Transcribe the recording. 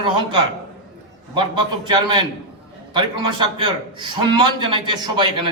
অহংকার ভারপ্রাপ্ত চেয়ারম্যান তারেক রহমান সাহেবকে সম্মান জানাইতে সবাই এখানে।